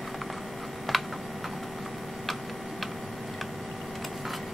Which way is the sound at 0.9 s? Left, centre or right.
Centre.